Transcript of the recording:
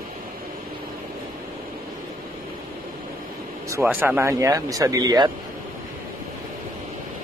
Suasananya bisa dilihat.